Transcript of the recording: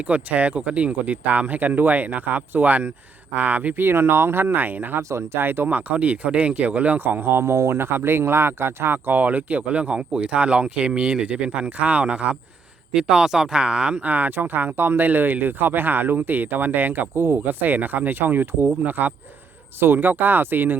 กดแชร์กดกระดิ่งกดติดตามให้กันด้วยนะครับ ส่วน พี่ๆน้องๆท่านไหนนะครับ สนใจตัวหมักข้าวดีดข้าวเด้งเกี่ยวกับเรื่องของฮอร์โมนนะครับเร่งรากกระชากกอหรือเกี่ยวกับเรื่องของปุ๋ยธาตุรองเคมี หรือจะเป็นพันธุ์ข้าวนะครับ ติดต่อสอบถามช่องทางต้อมได้เลย หรือเข้าไปหาลุงตีตะวันแดงกับคู่หูเกษตรนะครับในช่อง YouTube นะครับ 099 41